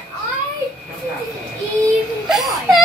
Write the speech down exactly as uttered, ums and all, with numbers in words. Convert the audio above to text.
I didn't even try.